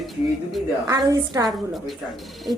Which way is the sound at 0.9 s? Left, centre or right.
Centre.